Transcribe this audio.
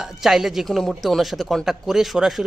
চাইলে যে কোনো মুহূর্তে ওনার সাথে কন্ট্যাক্ট করে সরাসরি।